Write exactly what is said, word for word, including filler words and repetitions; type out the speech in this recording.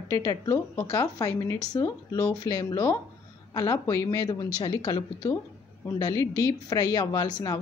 పట్టేటట్లు ఒక five minutes లో ఫ్లేమ్లో అలా పొయ్యి మీద ఉంచాలి, కలుపుతూ ఉండాలి. డీప్ ఫ్రై అవ్వాల్సిన.